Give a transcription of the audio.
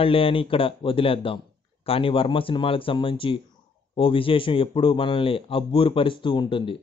అని ఇక్కడ వదిలేద్దాం. కానీ వర్మ సినిమాలకు సంబంధించి ఓ విశేషం ఎప్పుడూ మనల్ని అబ్బూరుపరుస్తూ ఉంటుంది.